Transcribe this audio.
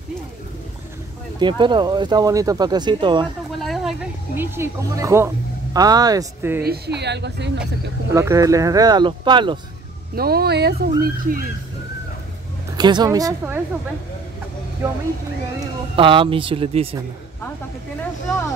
Bien, pero está bonito el parquecito, va. Michi, ¿cómo le Ah, este. Michi, algo así, no sé qué. Lo que les enreda los palos. No, esos michis. ¿Qué son michis? Eso, ve. Yo michi le digo. Ah, michi les dicen. Hasta que tiene flor.